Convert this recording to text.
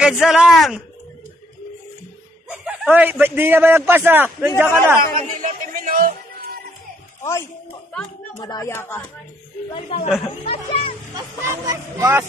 Seconds na lang. Hoy, ba't di na ba nagpasa? Nandiyan ka na. Oy! Madaya ka. Pas.